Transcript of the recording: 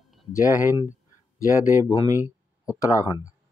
Jai Hind, Jai Devbhoomi Uttarakhand.